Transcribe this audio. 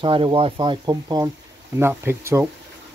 Tidalwifi pump on, and that picked up.